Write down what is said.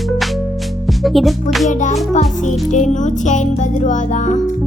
இது புதிய டார்பா சீட்டு 150 ரூபா தான்.